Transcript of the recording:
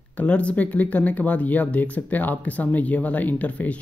Colours पे click करने के बाद ये आप देख सकते हैं आपके सामने ये वाला इंटरफेस।